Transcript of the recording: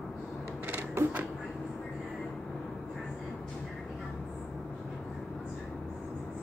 Right, because we're gonna dress it and everything else.